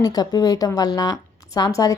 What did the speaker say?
కప్పివేయటం వలన సాంసారిక.